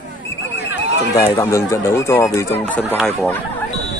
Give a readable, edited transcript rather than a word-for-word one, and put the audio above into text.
Trọng tài tạm dừng trận đấu cho vì trong sân có hai quả bóng.